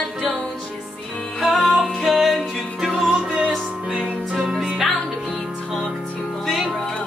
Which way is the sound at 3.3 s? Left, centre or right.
Right.